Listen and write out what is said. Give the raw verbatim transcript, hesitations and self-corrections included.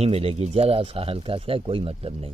मिलेगी, जरा सा हल्का सा, कोई मतलब नहीं।